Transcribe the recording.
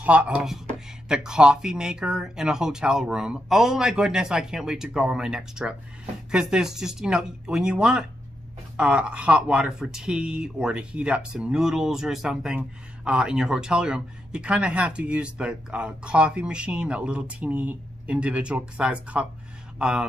The coffee maker in a hotel room. Oh my goodness, I can't wait to go on my next trip. Because there's just, you know, when you want hot water for tea or to heat up some noodles or something in your hotel room, you kind of have to use the coffee machine, that little teeny individual size cup.